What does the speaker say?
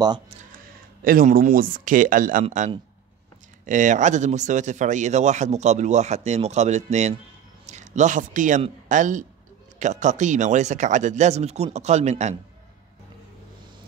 لهم رموز K L M N. عدد المستويات الفرعية إذا 1 مقابل 1، 2 مقابل 2. لاحظ قيم L كقيمة وليس كعدد، لازم تكون أقل من N.